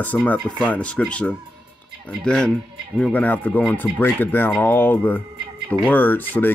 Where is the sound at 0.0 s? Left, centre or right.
Centre.